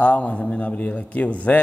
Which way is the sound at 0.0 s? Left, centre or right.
Left.